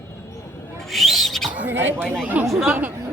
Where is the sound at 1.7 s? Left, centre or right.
Right.